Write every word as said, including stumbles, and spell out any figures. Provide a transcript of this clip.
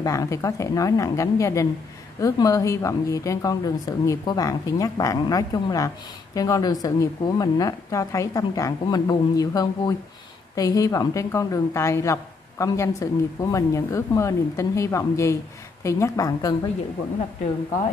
Bạn thì có thể nói nặng gánh gia đình. Ước mơ hy vọng gì trên con đường sự nghiệp của bạn thì nhắc bạn, nói chung là trên con đường sự nghiệp của mình á, cho thấy tâm trạng của mình buồn nhiều hơn vui. Thì hy vọng trên con đường tài lộc, công danh sự nghiệp của mình, những ước mơ, niềm tin, hy vọng gì thì nhắc bạn cần phải giữ vững lập trường, có.